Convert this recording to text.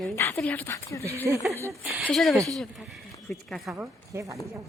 তাড়াতাড়ি হাঁটো, তাড়াতাড়ি হাঁটো, শেষ হয়ে যাবে, শেষ হয়ে যাবে। ফুচকা খাবো, খেয়ে বাড়ি যাবো।